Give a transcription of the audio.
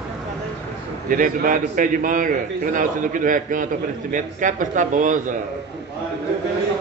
Direto do bar do Pé de Manga, canal Sinuca do Recanto, oferecimento Capas Tabosa.